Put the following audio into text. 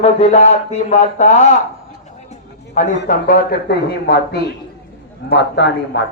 दिला ती माता आणि सांभाळ करते ही माती, माता आणि माता.